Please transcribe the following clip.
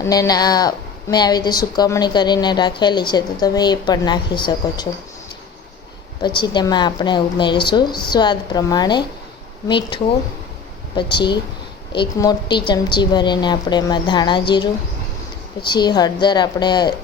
અને મેં આવી રીતે સુકવણી કરીને રાખેલી છે, તો તમે એ પણ નાખી શકો છો. પછી તેમાં આપણે ઉમેરીશું સ્વાદ પ્રમાણે મીઠું. પછી એક મોટી ચમચી ભરીને આપણે એમાં ધાણા જીરું, પછી હળદર આપણે.